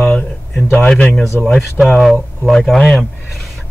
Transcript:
in diving as a lifestyle like I am.